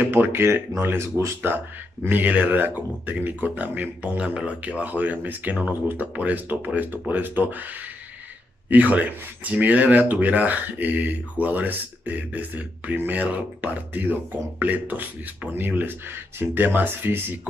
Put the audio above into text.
¿Por qué no les gusta Miguel Herrera como técnico? También pónganmelo aquí abajo, díganme, es que no nos gusta por esto, por esto, por esto. Híjole, si Miguel Herrera tuviera jugadores desde el primer partido completos, disponibles, sin temas físicos,